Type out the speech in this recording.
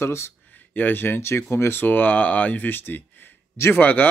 E a gente começou a investir. Devagar.